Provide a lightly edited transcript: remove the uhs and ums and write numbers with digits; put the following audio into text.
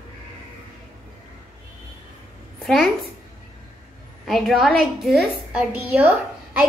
Friends, I draw like this a deer. I